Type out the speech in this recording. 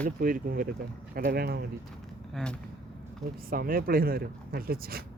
പോയിരിക്കും വെറുതെ കടൽ കാണാൻ വേണ്ടിയിട്ട്. സമയം എപ്പോഴേന്ന് വരും നട്ടുച്ച.